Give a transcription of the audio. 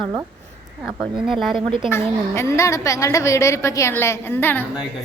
അപ്പോൾ പിന്നെ എല്ലാവരും കൂടിയിട്ട് എങ്ങനെയും നിന്നു. എന്താണ് പെങ്ങളുടെ വീട് ഒരുപ്പൊക്കെയാണല്ലേ? എന്താണ്?